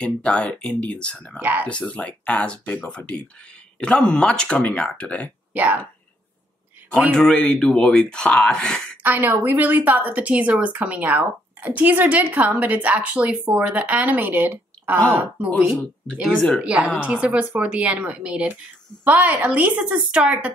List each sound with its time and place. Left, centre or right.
0.0 s speech: centre
1.4 s a woman's voice: right
1.7 s speech: centre
3.8 s speech: centre
5.5 s speech: right
7.2 s speech: centre
9.0 s a woman's voice: right
16.1 s speech: centre
16.6 s a woman's voice: centre